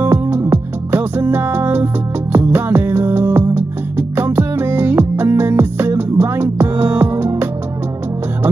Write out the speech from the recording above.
Close enough to rendezvous. You come to me and then you slip right through.